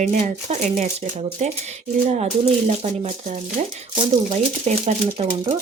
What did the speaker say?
ಎಣ್ಣೆ ಅಥವಾ ಎಣ್ಣೆ ಹಚ್ಚಬೇಕಾಗುತ್ತೆ. ಇಲ್ಲ ಅದೂ ಇಲ್ಲಪ್ಪ ನಿಮ್ಮ ಹತ್ರ ಅಂದರೆ ಒಂದು ವೈಟ್ ಪೇಪರ್ನ ತಗೊಂಡು.